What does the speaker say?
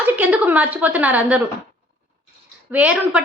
ఎందుకు మర్చిపోతున్నారు అందరూ? వేరుని.